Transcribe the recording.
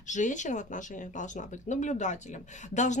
Женщина в отношениях должна быть наблюдателем, должна